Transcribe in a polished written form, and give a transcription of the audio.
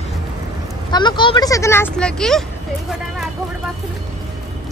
ତମେ କୋଉ ପଟେ ସେଦିନ ଆସିଥିଲ କି? ସେଇପଟେ ଆମେ ଆଗ ପଟେ ଆସିଥିଲୁ।